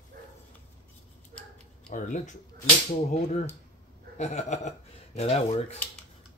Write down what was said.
Our electrode holder. Yeah, that works.